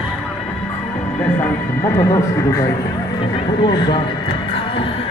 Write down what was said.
Desant mokotowski tutaj podłącza.